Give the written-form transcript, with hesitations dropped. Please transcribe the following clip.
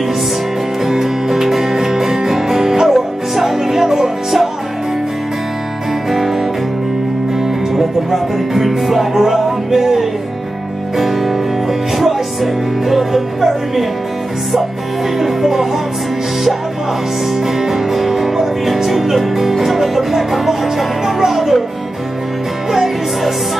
I don't want to die, I don't want to die. Don't let them wrap any green flag around me. For Christ's sake, don't let them bury me in some field full of hops and shamrocks. Whatever you do to them, don't let them make a march on me. No, rather, raise the